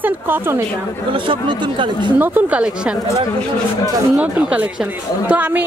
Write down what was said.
Cotton এটা। এগুলো সব নতুন কালেকশন। নতুন কালেকশন, নতুন কালেকশন। তো আমি